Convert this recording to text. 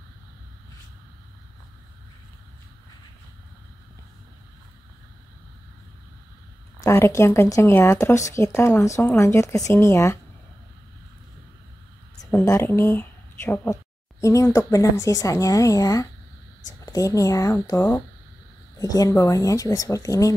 Tarik yang kenceng ya, terus kita langsung lanjut ke sini ya. Sebentar, ini copot. Ini untuk benang sisanya ya. Seperti ini ya, untuk bagian bawahnya juga seperti ini.